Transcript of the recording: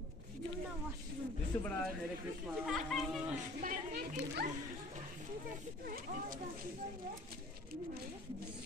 Risu बड़ा है, मेरे क्रिसमस।